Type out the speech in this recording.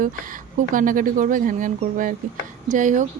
খুব কান্নাকাটি করবে, ঘ্যান ঘ্যান করবে আর কি। যাই হোক।